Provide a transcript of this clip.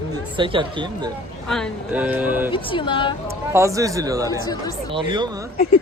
Şimdi sek erkeğim de. Aynen. 3 yıla. Fazla üzülüyorlar yani. Ağlıyor mu?